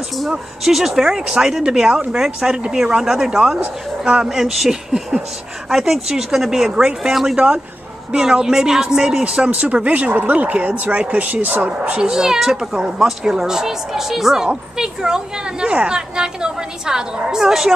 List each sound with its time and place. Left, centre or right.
0.3 s speech: centre
7.3 s speech: right